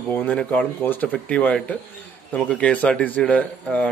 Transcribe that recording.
പോകുന്നതിനേക്കാളും cost എഫക്റ്റീവായിട്ട് നമുക്ക് KSRTCയുടെ.